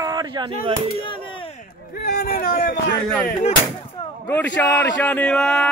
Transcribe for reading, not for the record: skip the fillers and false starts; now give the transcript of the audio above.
शानी भाई, good shot शानी भाई।